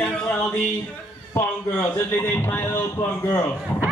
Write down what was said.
Voor al die punk girls. Dit lied heet My Little Punk Girl.